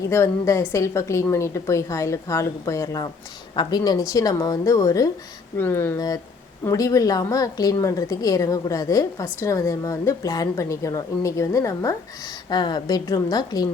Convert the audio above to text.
இந்த செல்ஃபை க்ளீன் பண்ணிவிட்டு போய் ஹாலுக்கு போயிடலாம் அப்படின்னு நினச்சி நம்ம வந்து ஒரு முடிவு இல்லாமல் க்ளீன் பண்ணுறதுக்கு இறங்கக்கூடாது. ஃபஸ்ட்டு வந்து நம்ம வந்து பிளான் பண்ணிக்கணும். இன்றைக்கி வந்து நம்ம பெட்ரூம் தான் க்ளீன்.